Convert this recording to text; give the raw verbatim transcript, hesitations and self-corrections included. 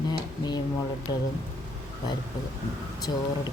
പിന്നെ മീൻ മുളകിട്ടതും പരിപ്പ് ചോറെടുക്കും.